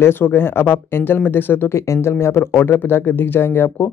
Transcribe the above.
Place हो गए हैं। अब आप एंजल में देख सकते हो कि एंजल में यहाँ पर ऑर्डर पर जाकर दिख जाएंगे आपको।